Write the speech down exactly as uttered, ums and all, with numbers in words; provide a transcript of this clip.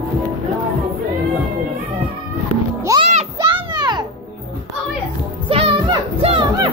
Yeah, summer! Oh yeah, summer, summer!